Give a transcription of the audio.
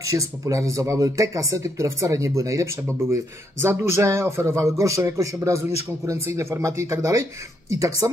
Się spopularyzowały te kasety, które wcale nie były najlepsze, bo były za duże, oferowały gorszą jakość obrazu niż konkurencyjne formaty i tak dalej. I tak samo